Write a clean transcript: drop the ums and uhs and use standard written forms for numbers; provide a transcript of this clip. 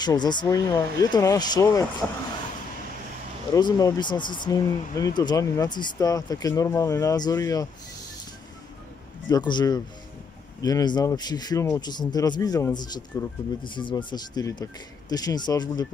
Za svojím a je to náš človek. Rozumel by som si s ním, není to žiadny nacista, také normálne názory a akože jeden z najlepších filmov, čo som teraz videl na začiatku roku 2024, tak teším sa, až bude.